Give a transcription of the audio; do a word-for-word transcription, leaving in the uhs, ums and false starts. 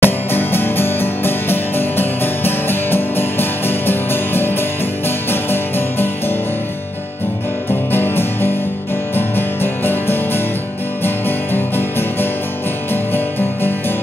(no speech)